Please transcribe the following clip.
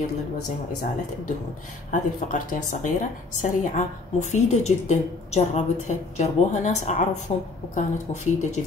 للوزن وإزالة الدهون. هذه الفقرتين صغيرة سريعة مفيدة جدا، جربتها، جربوها ناس أعرفهم وكانت مفيدة جدا.